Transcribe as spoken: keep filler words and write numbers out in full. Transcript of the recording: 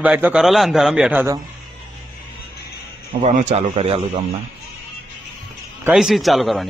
Bike તો કરો લે, અંધારામાં બેઠા તો. હું ચાલુ કરી આલું તમને. કઈ સ્વિચ ચાલુ કરવાની?